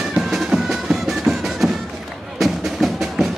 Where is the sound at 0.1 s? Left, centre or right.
Centre.